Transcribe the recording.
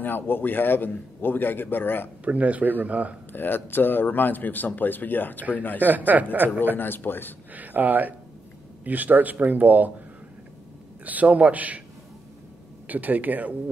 Out what we have and what we got to get better at. Pretty nice weight room, huh? Yeah, it reminds me of someplace, but yeah, it's pretty nice. It's a really nice place. You start spring ball, so much to take in.